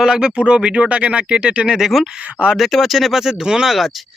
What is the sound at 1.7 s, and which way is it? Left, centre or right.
Speech, centre.